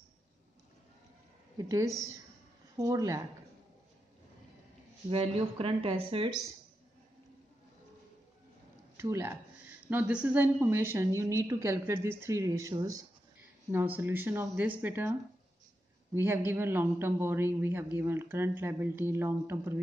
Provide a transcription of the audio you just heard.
It is 4 lakh. Value of current assets 2 lakh. Now this is the information you need to calculate these three ratios. Now solution of this beta, we have given long-term borrowing, we have given current liability, long-term provision.